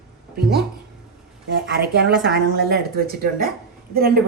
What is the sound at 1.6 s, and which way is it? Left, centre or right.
Speech, right.